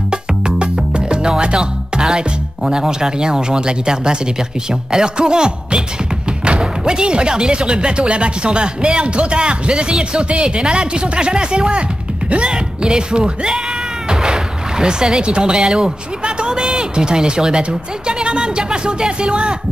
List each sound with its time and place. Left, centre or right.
0.1 s music: centre
4.6 s speech: centre